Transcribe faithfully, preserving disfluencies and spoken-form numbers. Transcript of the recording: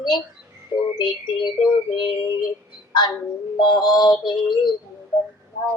துதித்திடுவேன். அன்னதே உந்தன்.